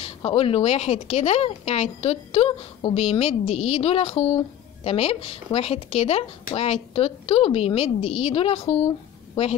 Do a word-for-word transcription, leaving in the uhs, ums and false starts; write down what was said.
هقول له واحد كده قاعد توتو وبيمد ايده لاخوه. تمام، واحد كده وقاعد توتو بيمد ايده لاخوه. واحد.